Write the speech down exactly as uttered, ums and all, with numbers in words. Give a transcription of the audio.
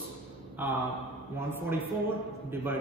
Uh, one forty-four divided.